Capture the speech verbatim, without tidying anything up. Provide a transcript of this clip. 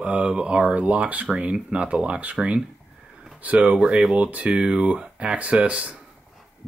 Of our lock screen, not the lock screen. So we're able to access.